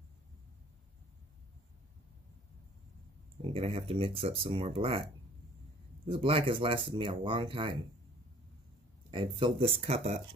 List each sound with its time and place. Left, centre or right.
3.4 s speech: right
6.0 s speech: right
9.1 s speech: right